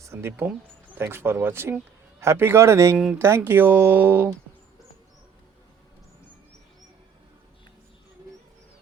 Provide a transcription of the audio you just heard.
சந்திப்போம். Thanks for வாட்சிங். Happy gardening. Thank you.